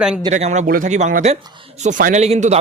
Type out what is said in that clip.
Prank যেটাকে আমরা বলে থাকি বাংলাতে। সো ফাইনালি কিন্তু।